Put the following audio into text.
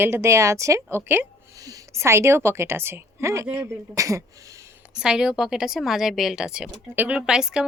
Belt দেয়া আছে, ওকে। সাইডেও পকেট আছে, হ্যাঁ, সাইডেও পকেট আছে, মাজায় বেল্ট আছে। এগুলোর প্রাইস কেমন?